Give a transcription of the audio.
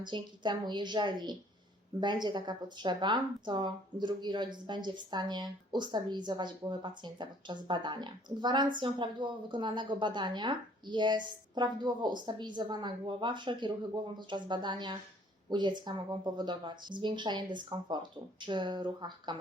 Dzięki temu, jeżeli będzie taka potrzeba, to drugi rodzic będzie w stanie ustabilizować głowę pacjenta podczas badania. Gwarancją prawidłowo wykonanego badania jest prawidłowo ustabilizowana głowa. Wszelkie ruchy głową podczas badania u dziecka mogą powodować zwiększenie dyskomfortu przy ruchach kamerki.